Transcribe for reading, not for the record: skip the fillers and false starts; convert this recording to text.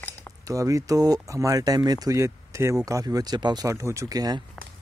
तो अभी तो हमारे टाइम में तो ये थे वो काफ़ी बच्चे पास आउट हो चुके हैं।